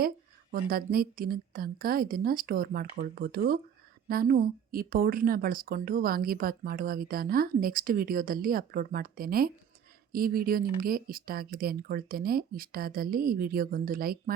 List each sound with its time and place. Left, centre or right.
0.5 s speech: right